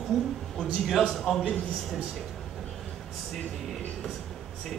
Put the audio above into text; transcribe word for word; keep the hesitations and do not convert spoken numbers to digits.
Aux diggers anglais du dix-septième siècle. C'est des, c'est